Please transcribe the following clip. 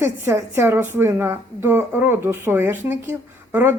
Ця рослина до роду соняшників.